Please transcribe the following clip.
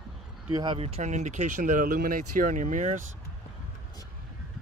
Do you have your turn indication that illuminates here on your mirrors?